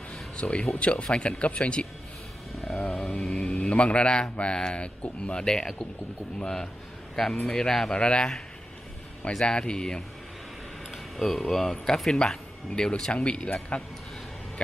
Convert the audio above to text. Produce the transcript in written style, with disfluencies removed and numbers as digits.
Rồi hỗ trợ phanh khẩn cấp cho anh chị. Nó bằng radar và cụm đè cụm cụm cụm camera và radar. Ngoài ra thì ở các phiên bản đều được trang bị là các.